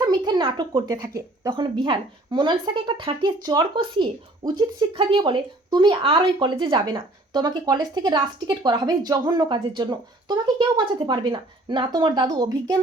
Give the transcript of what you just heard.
মিথ্যে নাটক করতে থাকে। তখন বিহান মোনালিসাকে একটা ঠাটিয়ে চড় কষিয়ে উচিত শিক্ষা দিয়ে বলে, তুমি আর ওই কলেজে যাবে না, তোমাকে কলেজ থেকে রাস্টিকেট করা হবে এই জঘন্য কাজের জন্য, তোমাকে কেউ বাঁচাতে পারবে না, না তোমার দাদু অভিজ্ঞান।